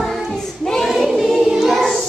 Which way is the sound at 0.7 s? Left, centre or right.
Centre.